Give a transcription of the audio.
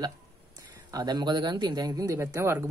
දැන් මොකද කරන්න තියෙන්නේ? දැන් ඉතින් දෙපැත්තෙම වර්ග.